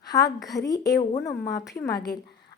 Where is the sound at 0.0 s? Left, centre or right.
Centre.